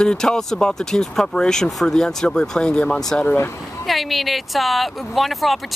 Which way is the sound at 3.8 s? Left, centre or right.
Centre.